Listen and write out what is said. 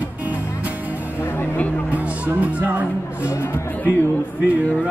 Sometimes I feel the fear.